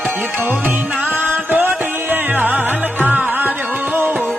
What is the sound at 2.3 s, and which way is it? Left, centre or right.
Music, right.